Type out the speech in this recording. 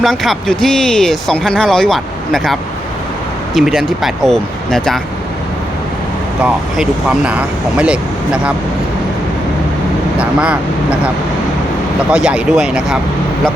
ำลังขับอยู่ที่ 2,500 วัตต์นะครับ อิมพีแดนซ์ที่ 8 โอห์มนะจ๊ะ ก็ให้ดูความหนาของแม่เหล็กนะครับ หนามากนะครับ แล้วก็ใหญ่ด้วยนะครับแล้ว